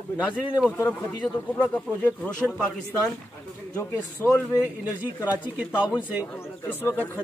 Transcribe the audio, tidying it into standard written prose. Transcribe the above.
नाज़रीन मोहतरम, खदीजतुल कुबरा का प्रोजेक्ट रोशन पाकिस्तान जो कि सोलवे एनर्जी कराची के ताउन से इस वक्त।